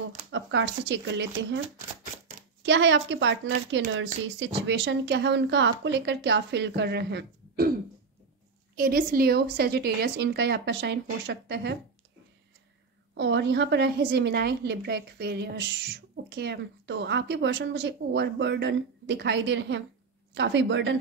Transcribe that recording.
अब कार्ड से चेक कर लेते हैं क्या है आपके पार्टनर की एनर्जी, सिचुएशन क्या है उनका, आपको लेकर क्या फील कर रहे हैं। एरिस, लियो, सेजिटेरियस इनका ही आपका साइन हो सकता है। और यहाँ पर है Gemini, Libra, Aquarius. Okay, तो आपके पर्सन मुझे ओवर बर्डन दिखाई दे रहे हैं, काफ़ी बर्डन।